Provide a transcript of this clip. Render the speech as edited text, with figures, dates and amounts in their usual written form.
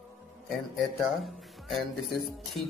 and eta, and this is theta.